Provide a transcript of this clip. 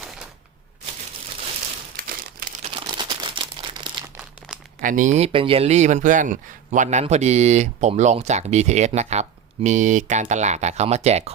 อันนี้เป็นเยลลี่เพื่อนๆ วันนั้นพอดีผมลงจาก BTS นะครับ มีการตลาดเขามาแจก